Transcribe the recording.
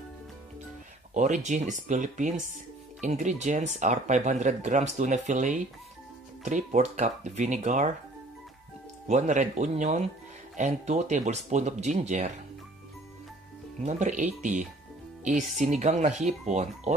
Origin is Philippines. Ingredients are 500 grams tuna fillet, 3/4 cup vinegar, 1 red onion, and 2 tablespoons of ginger. Number 80 is sinigang na hipon.